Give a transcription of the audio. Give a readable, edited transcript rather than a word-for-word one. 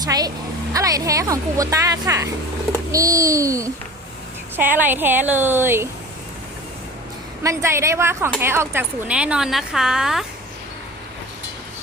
ใช้อะไหล่แท้ของคูโบต้าค่ะ นี่ ใช้อะไหล่แท้เลย มั่นใจได้ว่าของแท้ออกจากศูนย์แน่นอนนะคะ